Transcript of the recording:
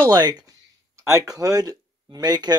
Like, I could make it.